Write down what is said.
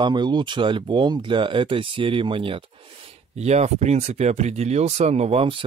Самый лучший альбом для этой серии монет. Я, в принципе, определился, но вам все